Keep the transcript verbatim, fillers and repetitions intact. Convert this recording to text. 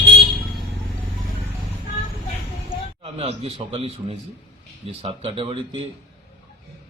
আমি আজকে সকালে শুনেছি যে সাতকাটাবাড়িতে।